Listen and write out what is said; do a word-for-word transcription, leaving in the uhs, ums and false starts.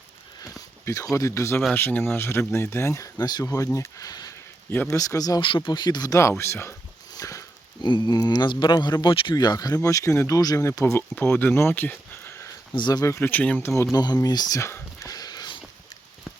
Підходить до завершення наш грибний день на сьогодні. Я би сказав, що похід вдався. М, Назбирав грибочків як? Грибочків не дуже, вони пов- поодинокі, за виключенням там одного місця.